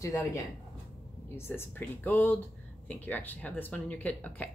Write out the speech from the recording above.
Do that again. Use this pretty gold. I think you actually have this one in your kit. Okay.